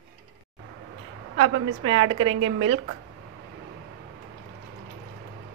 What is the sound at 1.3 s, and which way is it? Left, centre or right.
A woman's voice, right.